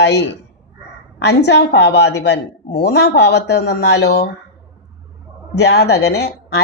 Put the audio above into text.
അഞ്ചാം ഭാവാധിപൻ മൂന്നാം ഭാവത്ത് നിന്നാലോ ജാതകന്